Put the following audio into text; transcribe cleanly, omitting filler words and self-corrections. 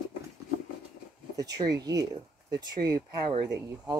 The true you, the true power that you hold.